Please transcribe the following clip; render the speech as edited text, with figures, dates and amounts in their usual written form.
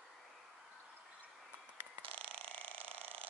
(no speech)